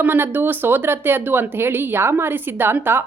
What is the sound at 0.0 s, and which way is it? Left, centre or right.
A woman's voice, right.